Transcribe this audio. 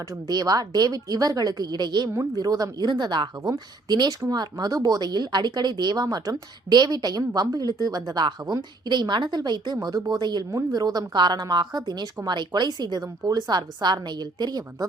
மற்றும் தேவா, டேவிட் இவர்களுக்கு இடையே முன் விரோதம் இருந்ததாகவும், தினேஷ்குமார் மது போதையில் அடிக்கடி தேவா மற்றும் டேவிட்டையும் வம்பு இழுத்து வந்ததாகவும், இதை மனதில் வைத்து மது போதையில் முன் விரோதம் காரணமாக தினேஷ்குமாரை கொலை செய்ததும் போலீசார் விசாரணையில் தெரியவந்தது.